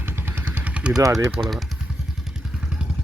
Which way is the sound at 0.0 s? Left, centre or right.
Right.